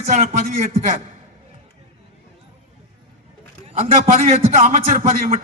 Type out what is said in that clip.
பதவி எடுத்துட்டார். அந்த பதவி எடுத்துட்டு அமைச்சர் பதவி மட்டும்.